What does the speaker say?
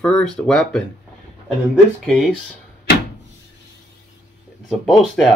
First weapon. And in this case, it's a Bostaph.